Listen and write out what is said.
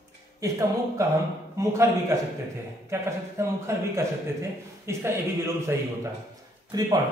इसका मुख का हम मुखर भी कर सकते थे। क्या कर सकते थे? मुखर भी कर सकते थे। इसका ये भी विलोम सही होता। कृपण।